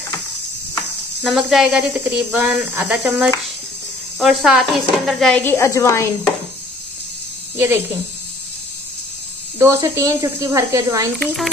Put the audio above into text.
नमक जाएगा जी तकरीबन आधा चम्मच, और साथ ही इसके अंदर जाएगी अजवाइन। ये देखें 2 से 3 चुटकी भर के अजवाइन की।